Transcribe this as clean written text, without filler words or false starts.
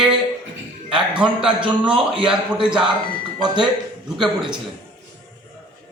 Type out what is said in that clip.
1 ঘন্টার জন্য এয়ারপোর্টে যাওয়ার পথে ঢুকে পড়েছিলেন।